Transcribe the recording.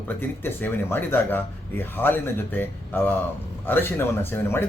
ಪ್ರತಿನಿತ್ಯ ಸೇವನೆ ಮಾಡಿದಾಗ, ಈ ಹಾಲಿನ ಜೊತೆ ಅರಶಿನವನ್ನು ಸೇವನೆ ಮಾಡಿದಾಗ.